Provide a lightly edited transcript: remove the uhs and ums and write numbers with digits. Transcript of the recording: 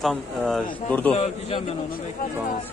Tam durdu. Düzelteceğim ben onu, bekle. Tamam.